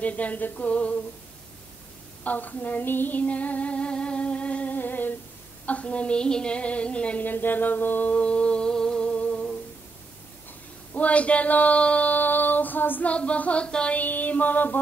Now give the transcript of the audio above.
Bêdendiko. Ax nemînim, ax nemînim, nemînim delalo. Way delal xazla bahatayî mala.